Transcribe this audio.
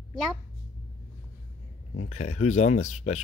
Yep. Okay, who's on the special